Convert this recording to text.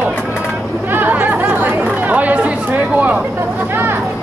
아, 예시 최고야.